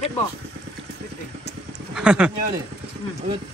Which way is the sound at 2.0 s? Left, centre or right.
Centre.